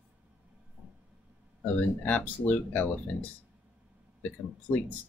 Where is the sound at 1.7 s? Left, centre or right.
Left.